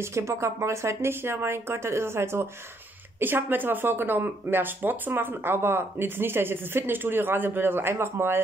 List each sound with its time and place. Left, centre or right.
0.0 s speech: right